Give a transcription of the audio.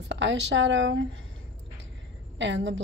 The eyeshadow and the